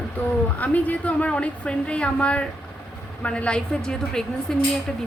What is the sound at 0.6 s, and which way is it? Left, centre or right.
A woman's voice, centre.